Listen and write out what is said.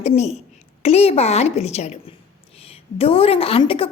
క్లీబా అని పిలిచాడు. దూరంగా అంతకు.